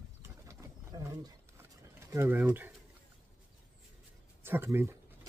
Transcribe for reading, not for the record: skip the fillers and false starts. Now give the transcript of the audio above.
And go round, tuck them in.